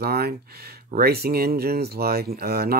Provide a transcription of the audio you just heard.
Design racing engines like